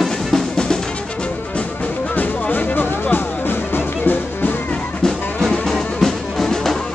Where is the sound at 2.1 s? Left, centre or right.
Left.